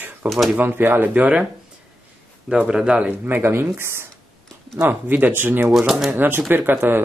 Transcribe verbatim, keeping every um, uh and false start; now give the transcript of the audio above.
Powoli wątpię, ale biorę. Dobra, dalej. Megaminx. No, widać, że nie ułożony. Znaczy pyrka to.